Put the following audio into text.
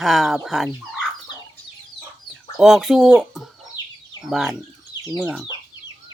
5,000 ออกสู่บ้านสู่เมือง